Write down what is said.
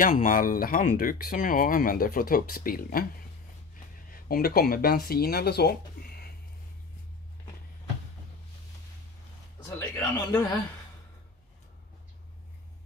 Gammal handduk som jag använder för att ta upp spill med. Om det kommer bensin eller så. Så lägger han under här.